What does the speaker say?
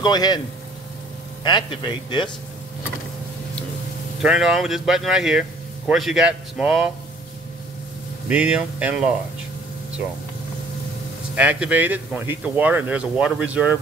Go ahead and activate this. Turn it on with this button right here. Of course, you got small, medium, and large. So it's activated. It's going to heat the water, and there's a water reserve.